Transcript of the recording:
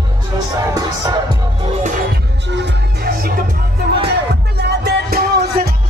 एक बात मुझे बतला दे तू।